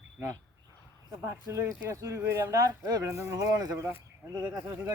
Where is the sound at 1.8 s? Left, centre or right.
Right.